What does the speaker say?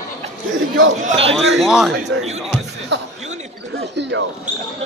Go. Come on. You need to sit. You need to go. Yo.